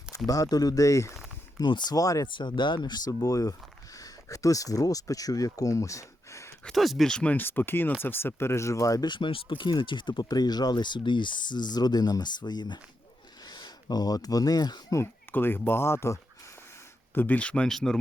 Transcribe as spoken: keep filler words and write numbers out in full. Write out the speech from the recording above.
Багато людей, ну, сваряться, да, між собою. Хтось в розпачу в якомусь. Хтось більш-менш спокійно це все переживає, більш-менш спокійно ті, хто поприїжджали сюди з, з родинами своїми. От, вони, ну, коли їх багато, то більш-менш нормально.